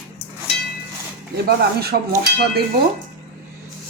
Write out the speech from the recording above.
এবার আমি সব মশলা দেব।